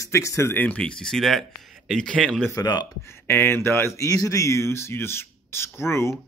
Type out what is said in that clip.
Sticks to the end piece. You see that? And you can't lift it up. And it's easy to use. You just screw.